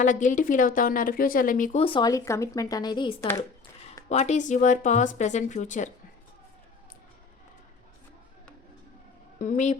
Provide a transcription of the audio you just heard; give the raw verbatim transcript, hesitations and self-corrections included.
Guilt feel అవుతా ఉన్నారు. ఫ్యూచర్లో మీకు సాలిడ్ కమిట్మెంట్ అనేది ఇస్తారు. What is your past, present, future? Me.